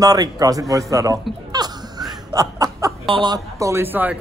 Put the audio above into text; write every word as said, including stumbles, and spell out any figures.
Narikkaa sit vois sanoa. Alat olisi aika.